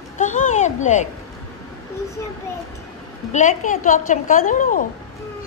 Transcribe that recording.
कहाँ है black? Black है तो आप चमगादड़ हो।